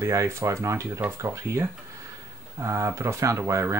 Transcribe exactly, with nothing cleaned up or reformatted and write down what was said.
The A five ninety that I've got here, uh, but I found a way around.